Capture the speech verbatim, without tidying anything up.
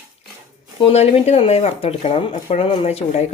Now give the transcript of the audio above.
മൂന്നാല് മിനിറ്റ് നന്നായി വറുത്തെടുക്കണം. അപ്പോഴാണ് നന്നായി ചൂടായി.